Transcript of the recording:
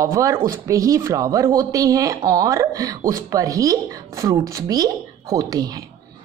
उस पे ही फ्लावर होते हैं और उस पर ही फ्रूट्स भी होते हैं।